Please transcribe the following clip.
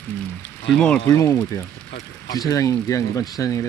불멍을 못해요. 주차장이 그냥 일반 주차장이라.